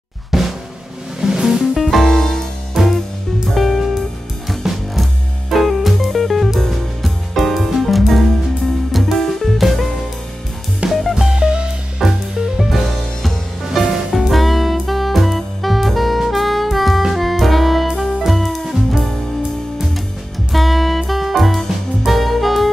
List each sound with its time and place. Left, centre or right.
0.3 s drum: centre
1.2 s music: centre
1.8 s music: centre
2.8 s music: centre
10.9 s music: centre
11.3 s music: right
12.0 s music: centre
14.2 s saxophone: centre
17.1 s music: centre
20.5 s music: centre